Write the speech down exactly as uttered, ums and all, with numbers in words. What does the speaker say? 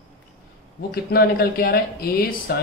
वो कितना निकल के आ रहा है, ए साइन।